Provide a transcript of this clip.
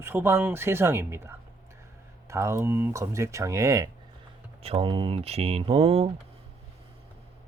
소방세상입니다. 다음 검색창에 정진호.